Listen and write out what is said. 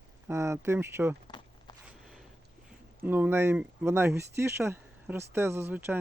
Тим, що, ну, в неї вона й густіша росте зазвичай.